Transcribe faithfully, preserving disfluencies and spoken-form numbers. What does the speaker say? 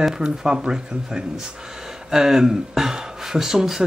and fabric and things. Um, for something.